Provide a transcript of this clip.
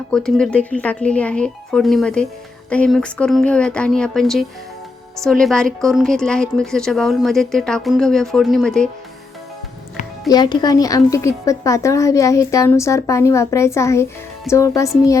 कोथिंबीर देखील टाकलेली आहे फोडणीमध्ये. तर हे मिक्स करून घेऊयात आणि आपण जे सोले बारीक करून घेतले आहेत मिक्सरच्या बाउलमध्ये ते टाकून घेऊया फोडणीमध्ये. या ठिकाणी आमटी कितपत पातळ हवी आहे त्यानुसार पाणी वापरायचं आहे. जवळपास मी या